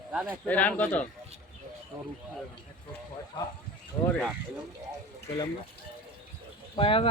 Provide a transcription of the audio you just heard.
এই রান কত? ওরে কইলাম না।